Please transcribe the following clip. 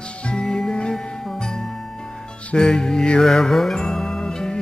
Σύννεφα σε γύρευα.